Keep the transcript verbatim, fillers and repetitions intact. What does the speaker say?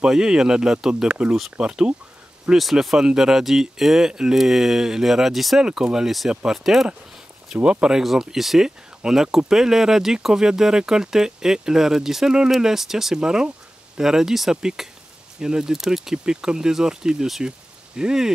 Paillé, il y en a de la tonte de pelouse partout, plus les fans de radis et les, les radicelles qu'on va laisser par terre. Tu vois, par exemple, ici, on a coupé les radis qu'on vient de récolter et les radicelles, on les laisse. Tiens, c'est marrant, les radis, ça pique. Il y en a des trucs qui piquent comme des orties dessus. Et